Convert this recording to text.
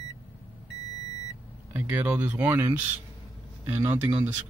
I get all these warnings and nothing on the screen.